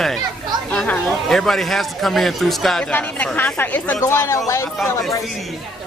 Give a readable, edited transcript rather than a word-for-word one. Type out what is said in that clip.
Everybody has to come in through Skydive. It's not even a concert. It's a going away celebration.